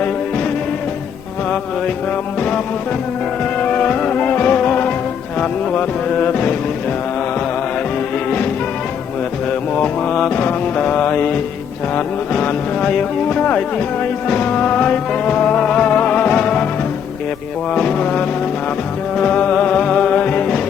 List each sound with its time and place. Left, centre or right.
3.6 s music: left
9.8 s mantra: left
11.9 s music: centre
17.7 s music: centre